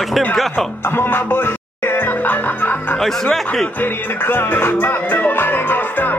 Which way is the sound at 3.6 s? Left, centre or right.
Left.